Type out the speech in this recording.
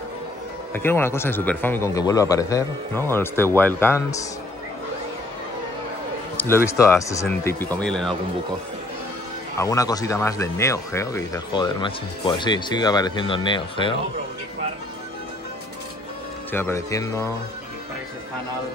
Aquí alguna cosa de Super Famicom que vuelve a aparecer, ¿no? Este Wild Guns. Lo he visto a 60 y pico mil en algún Book Off. Alguna cosita más de Neo Geo que dices, joder, macho. Pues sí, sigue apareciendo Neo Geo. Sigue apareciendo.